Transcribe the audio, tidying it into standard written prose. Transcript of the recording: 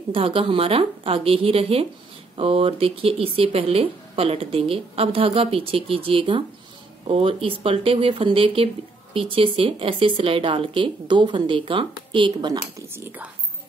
धागा हमारा आगे ही रहे। और देखिए इसे पहले पलट देंगे। अब धागा पीछे कीजिएगा और इस पलटे हुए फंदे के पीछे से ऐसे सिलाई डाल के दो फंदे का एक बना दीजिएगा।